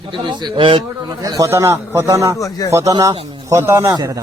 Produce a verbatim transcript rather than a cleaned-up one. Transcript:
এই কথা না, কথা না, কথা না, কথা না।